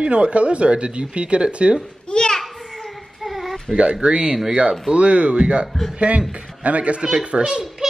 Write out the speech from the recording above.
You know what colors there are. Did you peek at it too? Yes. We got green, we got blue, we got pink. Emmett gets to pick first.